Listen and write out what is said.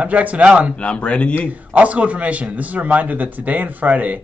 I'm Jackson Allen. And I'm Brandon Yee. All school information. This is a reminder that today and Friday,